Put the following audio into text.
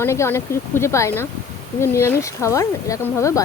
অনেকে অনেক কিছু খুঁজে পায় না, কিন্তু নিরামিষ খাবার এরকমভাবে।